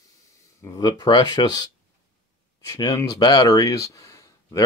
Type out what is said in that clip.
The precious Chin's batteries.